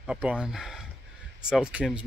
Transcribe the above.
Up on South Kims.